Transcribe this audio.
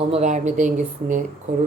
Alma verme dengesini korur.